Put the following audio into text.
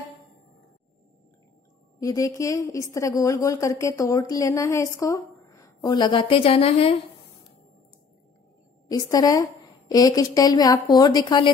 ये देखिए, इस तरह गोल गोल करके तोड़ लेना है इसको और लगाते जाना है इस तरह। एक स्टाइल में आपको और दिखा ले।